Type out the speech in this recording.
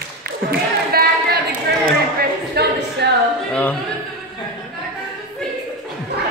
In the background, the Grim Reaper stole the show. Oh.